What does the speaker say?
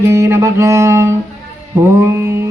నమః. ఓం.